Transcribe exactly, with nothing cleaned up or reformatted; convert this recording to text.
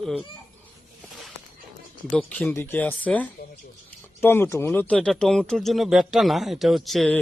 দক্ষিণ দিকে আছে টমেটো। মূলত এটা টমেটোর জন্য বেডটা না, এটা হচ্ছে।